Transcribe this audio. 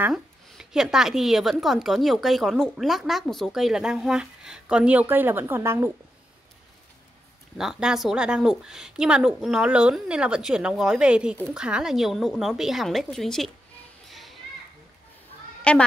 Hiện tại thì vẫn còn có nhiều cây có nụ, lác đác một số cây là đang hoa, còn nhiều cây là vẫn còn đang nụ. Đó, đa số là đang nụ. Nhưng mà nụ nó lớn nên là vận chuyển đóng gói về thì cũng khá là nhiều nụ nó bị hỏng đấy cô chú anh chị. Em bán.